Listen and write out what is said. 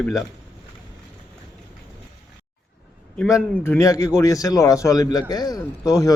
বিলাক। ইমান ধুনীয়াকৈ কৰি আছে ল'ৰা ছোৱালীবিলাকে। তো।